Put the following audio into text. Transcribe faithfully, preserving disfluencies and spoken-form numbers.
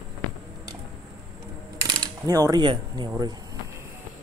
Ini ori ya, ini ori.